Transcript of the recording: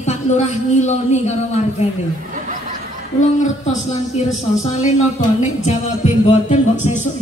Pak Lurah ngiloni karo wargane. Kula ngertos lan pirsa, soalé napa nek jawabe mboten mbok sesuk.